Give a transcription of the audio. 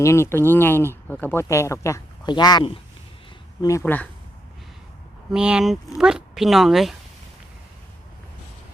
อยู่นี่ตัวใหญ่ๆนี่ข่อยก็บ่แตะหรอกจ้ะข่อยย่าน แม่พูละ แมนเบิดพี่น้องเอ้ย